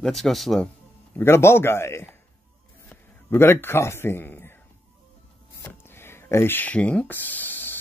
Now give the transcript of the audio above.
Let's go slow. We got a ball guy. We got a Koffing. A Shinx.